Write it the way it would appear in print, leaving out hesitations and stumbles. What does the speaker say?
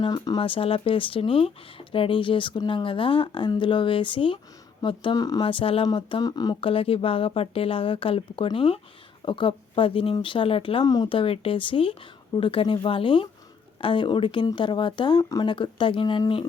మనం మసాలా పేస్ట్ని రెడీ చేసుకున్నాం కదా, అందులో వేసి మొత్తం మసాలా మొత్తం ముక్కలకి బాగా పట్టేలాగా కలుపుకొని ఒక 10 నిమిషాలు అట్లా మూత పెట్టేసి ఉడకనివ్వాలి. అది ఉడికిన తర్వాత మనకు తగినన్ని.